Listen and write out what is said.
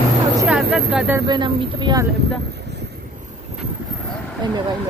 თავში აზრად გადარბენა მიტრიალებდა. ვაიმე, ვაიმე.